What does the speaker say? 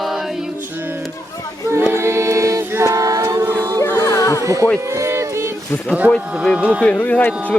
Заспокойтеся. Заспокойтеся, ви велику ігру граєте чи ви